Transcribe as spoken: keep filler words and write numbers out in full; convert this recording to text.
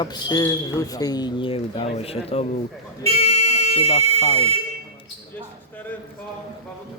Przy rzucie i nie udało się. To był chyba faul.